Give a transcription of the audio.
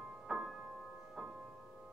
(no speech)